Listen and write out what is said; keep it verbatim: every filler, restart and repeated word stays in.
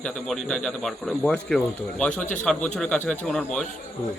যাতে বডিটা যাতে বার করা যায়। বয়স কিরকম হতে পারে? বয়স হচ্ছে ষাট বছরের কাছাকাছি ওনার বয়স। হুম।